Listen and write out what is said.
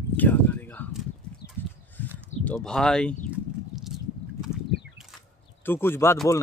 क्या करेगा। तो भाई तू कुछ बात बोलना।